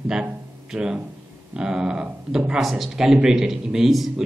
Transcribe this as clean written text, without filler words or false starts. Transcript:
That the processed calibrated image will